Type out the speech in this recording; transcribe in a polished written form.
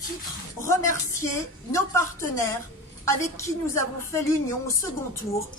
Titre, remercier nos partenaires avec qui nous avons fait l'union au second tour.